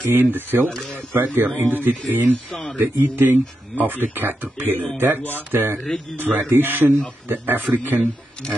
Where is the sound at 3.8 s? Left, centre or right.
Right.